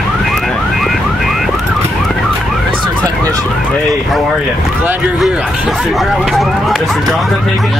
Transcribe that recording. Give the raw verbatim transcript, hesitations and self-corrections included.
Mister Technician. Hey, how are you? Glad you're here. I can't figure out what's going on. Mister Jones, I take it?